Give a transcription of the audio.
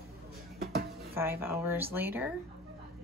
5 hours later.